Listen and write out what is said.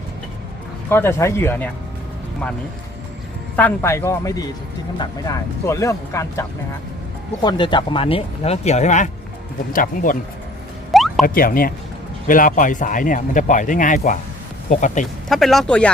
ก็จะใช้เหยื่อเนี่ยประมาณนี้ สั้นไปก็ไม่ดีทิ้งน้ำหนักไม่ได้ ส่วนเรื่องของการจับนะฮะทุกคนจะจับประมาณนี้แล้วก็เกี่ยวใช่ไหมผมจับข้างบน แล้วเกี่ยวเนี่ย เวลาปล่อยสายเนี่ยมันจะปล่อยได้ง่ายกว่าปกติ ถ้าเป็นรอกตัวใหญ่